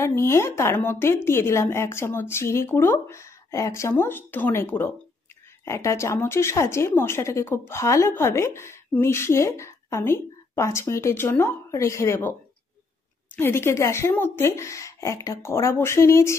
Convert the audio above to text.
নিয়ে তার মধ্যে দিয়ে দিলাম 1 চামচ জিরে গুঁড়ো, 1 চামচ ধনে গুঁড়ো। একটা চামচের সাহায্যে মশলাটাকে খুব ভালোভাবে মিশিয়ে আমি 5 মিনিটের জন্য রেখে দেব। এদিকে গ্যাসের মধ্যে একটা কড়া বসিয়ে নিয়েছি।